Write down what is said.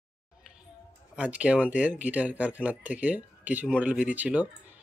আজকে আমাদের গিটার কারখানার থেকে কিছু মডেল বেরিয়েছিল।